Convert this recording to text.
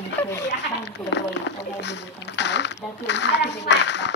Bang Delaware vào ngày 11 tháng 6 đã khiến hai.